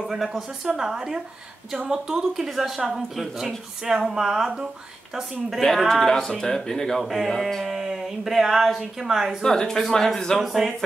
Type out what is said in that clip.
Na concessionária, a gente arrumou tudo que eles achavam que tinha que ser arrumado. Então, assim, embreagem. Deram de graça até, bem legal, obrigado. Embreagem, que mais? Não, a gente fez uma revisão.